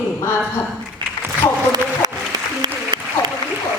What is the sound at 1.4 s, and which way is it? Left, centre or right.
Speech, left.